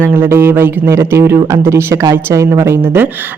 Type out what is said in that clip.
ഞങ്ങളുടെ വൈകുന്നേരത്തെ ഒരു അന്തരീക്ഷ കാഴ്ച എന്ന് പറയുന്നത്.